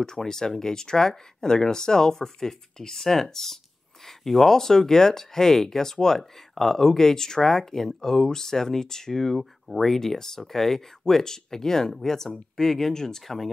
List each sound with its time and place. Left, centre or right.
0.0 s speech: centre
9.9 s speech: centre